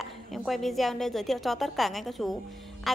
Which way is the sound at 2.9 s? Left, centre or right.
Centre.